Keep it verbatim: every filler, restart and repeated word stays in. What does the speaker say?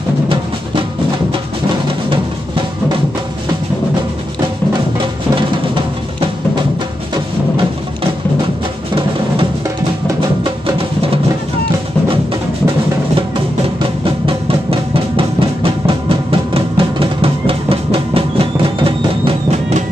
(no speech)